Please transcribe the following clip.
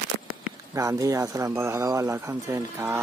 Gandhi Ashram Barharwa Lakhan Sen का।